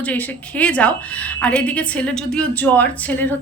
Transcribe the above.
যে এসে খেয়ে যাও। আর এদিকে ছেলের যদিও জ্বর, ছেলের।